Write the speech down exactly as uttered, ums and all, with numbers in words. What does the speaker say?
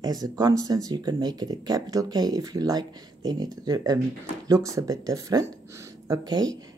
as a constant, so you can make it a capital K if you like, then it um, looks a bit different. Okay.